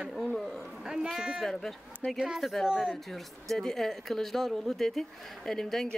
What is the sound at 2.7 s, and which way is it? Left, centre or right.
Speech, centre.